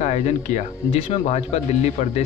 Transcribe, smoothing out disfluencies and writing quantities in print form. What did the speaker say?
आयोजन किया, जिसमें भाजपा दिल्ली प्रदेश।